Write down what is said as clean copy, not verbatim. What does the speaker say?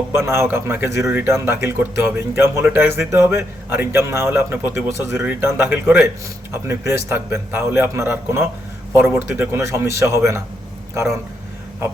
বা না হোক আপনাকে জিরো রিটার্ন দাখিল করতে হবে। ইনকাম হলে ট্যাক্স দিতে হবে, আর ইনকাম না হলে আপনি প্রতি বছর জিরো রিটার্ন দাখিল করে আপনি ফ্রেশ থাকবেন, তাহলে আপনার আর কোনো পরবর্তীতে কোনো সমস্যা হবে না। কারণ।